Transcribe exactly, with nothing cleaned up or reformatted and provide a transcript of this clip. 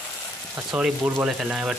Sorry, ভুল বলে ফেললাম। এবার।